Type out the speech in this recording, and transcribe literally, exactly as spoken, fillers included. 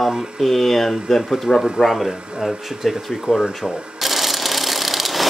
Um, and then put the rubber grommet in. Uh, it should take a three-quarter inch hole.